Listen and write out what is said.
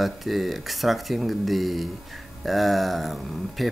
Extracting the.